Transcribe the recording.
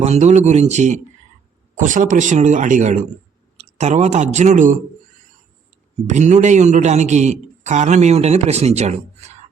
బంధువుల గురించి కుశల ప్రశ్నలు అడిగాడు. తర్వాత అర్జునుడు భిన్నుడై ఉండటానికి కారణమేమిటని ప్రశ్నించాడు.